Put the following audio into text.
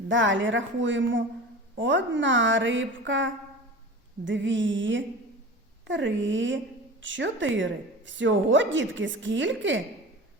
Далі рахуємо. Одна рибка, дві, три, чотири. Всього, дітки, скільки?